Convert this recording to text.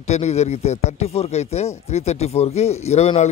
10కి జరిగితే 34కి అయితే 334కి 24.